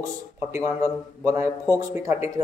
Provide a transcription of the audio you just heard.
41 run बनाए, focus भी 33।